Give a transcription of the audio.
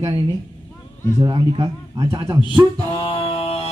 Ini saudara Andika, ancang-ancang shoot.